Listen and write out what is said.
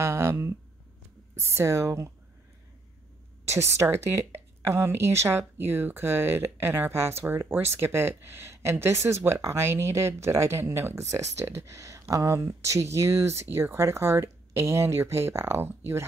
So to start the eShop, you could enter a password or skip it. And this is what I needed that I didn't know existed. To use your credit card and your PayPal, you would